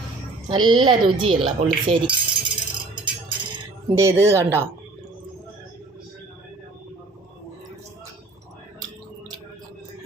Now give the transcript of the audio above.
നല്ല രുചിയുള്ള പുളിശ്ശേരി. ഇത് കണ്ടോ?